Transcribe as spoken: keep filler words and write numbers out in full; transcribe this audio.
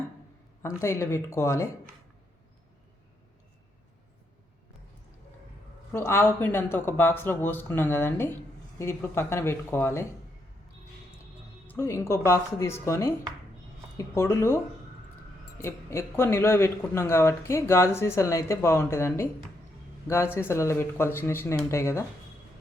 అంతా ఇలా పెట్టుకోవాలి. ఇప్పుడు ఆవపిండి అంతా ఒక బాక్స్లో పోసుకున్నాం కదండి, ఇది ఇప్పుడు పక్కన పెట్టుకోవాలి. ఇప్పుడు ఇంకో బాక్స్ తీసుకొని ఈ పొడులు ఎక్కువ నిల్వ పెట్టుకుంటున్నాం కాబట్టి గాజు సీసాలను అయితే బాగుంటుందండి. గాజు సీసాలలో పెట్టుకోవాలి, చిన్న చిన్నవి ఉంటాయి కదా.